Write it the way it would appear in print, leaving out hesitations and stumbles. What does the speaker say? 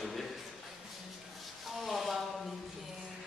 How about meeting?